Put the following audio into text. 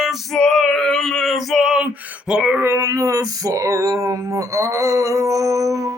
Farm, farm, farm, farm.